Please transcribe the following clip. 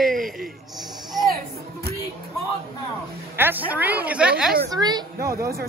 S3 compound. S3? Is that S3? No, those are.